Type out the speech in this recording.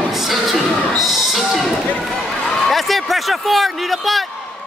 Setu. That's it, pressure forward, need a butt.